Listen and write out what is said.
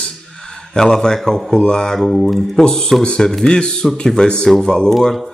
Ela vai calcular o imposto sobre serviço, que vai ser o valor.